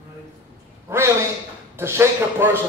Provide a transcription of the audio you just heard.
Really, to shake a person.